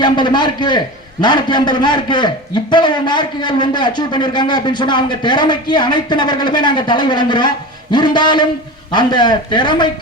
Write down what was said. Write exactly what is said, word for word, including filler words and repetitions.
ஐம்பது மார்க்கு, நானூத்தி ஐம்பது மார்க்கு, இவ்வளவு மார்க்குகள் வந்து அச்சீவ் பண்ணிருக்காங்க அப்படின்னு சொன்னா அவங்க திறமைக்கு அனைத்து நபர்களுமே நாங்க தலை வணங்குறோம். இருந்தாலும் அந்த திறமை.